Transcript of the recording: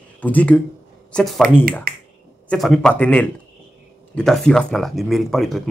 Pour dire que cette famille-là, cette famille paternelle de ta fille Rafna là, ne mérite pas le traitement.